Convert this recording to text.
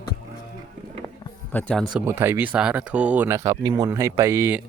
พระอาจารย์สมุทัยวิสารโทนะครับ นิมนต์ให้ไป